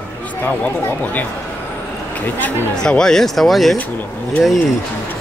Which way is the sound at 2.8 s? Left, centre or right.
Centre.